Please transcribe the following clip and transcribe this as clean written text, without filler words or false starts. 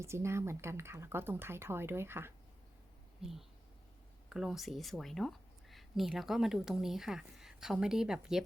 จีน่าเหมือนกันค่ะ แล้วก็ตรงท้ายทอยด้วยค่ะ นี่ ก็ลงสีสวยเนาะ นี่แล้วก็มาดูตรงนี้ค่ะ เขาไม่ได้แบบเย็บ